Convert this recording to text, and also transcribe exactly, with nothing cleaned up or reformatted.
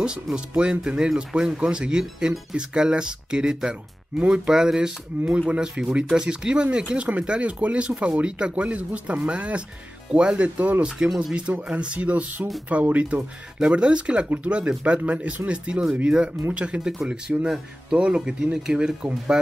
Los pueden tener, los pueden conseguir en Escalas Querétaro. Muy padres, muy buenas figuritas. Y escríbanme aquí en los comentarios cuál es su favorita, cuál les gusta más, cuál de todos los que hemos visto han sido su favorito. La verdad es que la cultura de Batman es un estilo de vida. Mucha gente colecciona todo lo que tiene que ver con Batman.